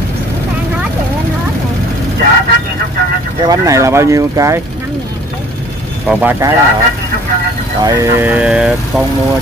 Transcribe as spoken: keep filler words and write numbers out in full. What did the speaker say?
Ăn hết rồi, ăn hết rồi. Cái bánh này là bao nhiêu cái? Năm ngàn. Còn ba cái đó hả? Rồi con mua.